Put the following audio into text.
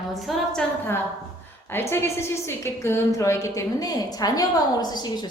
나머지 서랍장 다 알차게 쓰실 수 있게끔 들어있기 때문에 자녀방으로 쓰시기 좋습니다.